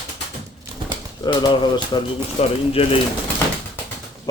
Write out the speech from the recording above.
Böyle arkadaşlar, bir kuşları inceleyin.